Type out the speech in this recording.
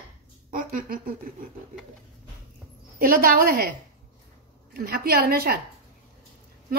Ila daawadahe, maxaa ku yaala meeshaan?